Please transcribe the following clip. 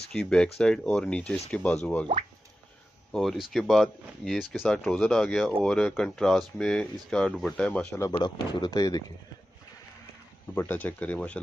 इसकी back side और नीचे इसके बाजू आ गए। और इसके बाद ये इसके साथ ट्राउज़र आ गया और कंट्रास्ट में इसका दुपट्टा है, माशाल्लाह बड़ा खूबसूरत है। ये देखें दुपट्टा चेक करें, माशाल्लाह।